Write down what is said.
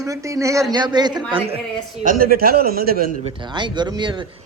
રોટી ને યાર ન્યા બે અંદર બેઠા. હાલો હાલો, મલદેભાઈ અંદર બેઠા. અહીં ગરમી યાર.